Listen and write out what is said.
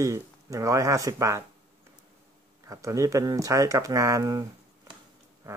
150 บาท ครับตัวนี้เป็นใช้กับงาน